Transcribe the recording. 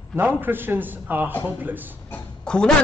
Non-Christians are hopeless. 苦难。